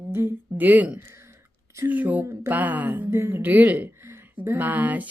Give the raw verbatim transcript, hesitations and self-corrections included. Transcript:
는 족발을.